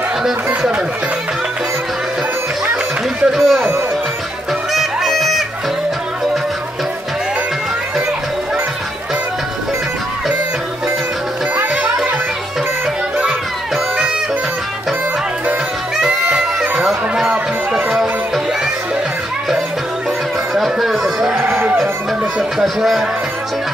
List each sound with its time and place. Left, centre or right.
3.3 s speech: centre
4.7 s music: centre
11.5 s music: right
16.1 s music: centre
20.5 s a sound: centre
22.6 s speech: centre